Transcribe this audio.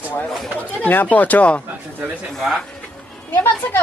Nyapa aja? 你要不要这个？